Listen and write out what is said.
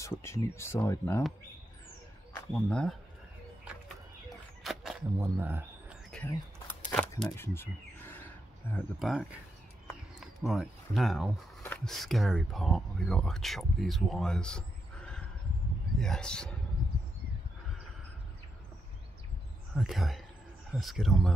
Switching each side now. One there and one there. Okay, so connections are there at the back. Right, now the scary part, we've got to chop these wires. Yes. Okay, let's get on with